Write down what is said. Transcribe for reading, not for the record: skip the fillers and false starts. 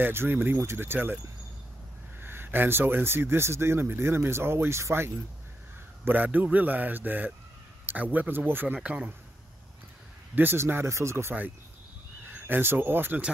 That dream, and he wants you to tell it. And see, this is the enemy. The enemy is always fighting. But I do realize that our weapons of warfare are not carnal. This is not a physical fight. And so oftentimes,